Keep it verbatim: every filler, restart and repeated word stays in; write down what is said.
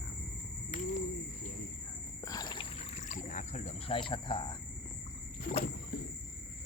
อุ้ยเสียง ที่นาเขาเหลืองใช้ศรัทธา